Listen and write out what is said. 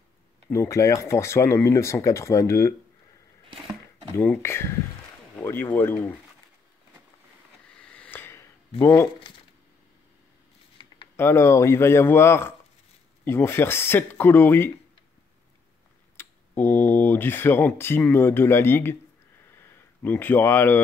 Donc la Air Force One en 1982. Donc, voilà, voilou. Bon. Alors, il va y avoir... Ils vont faire 7 coloris aux différents teams de la ligue. Donc, il y aura